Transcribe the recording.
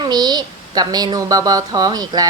นี้กับเมนูเบาๆท้องอีกแล้ว